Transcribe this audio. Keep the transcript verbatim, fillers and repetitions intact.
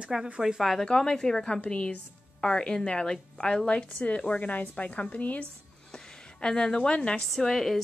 Graphic forty-five, like all my favorite companies are in there. Like I like to organize by companies. And then the one next to it is